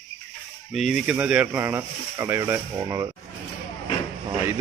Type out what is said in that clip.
നീ നിൽക്കുന്ന ചേട്ടനാണ് കടയുടെ ഓണർ. ഇത്.